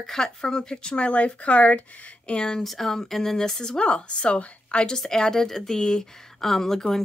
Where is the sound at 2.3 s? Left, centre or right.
Centre.